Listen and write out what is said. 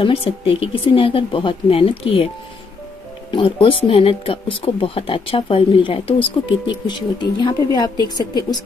समझ सकते हैं कि किसी ने अगर बहुत मेहनत की है और उस मेहनत का उसको बहुत अच्छा फल मिल रहा है तो उसको कितनी खुशी होती है। यहाँ पे भी आप देख सकते हैं उस।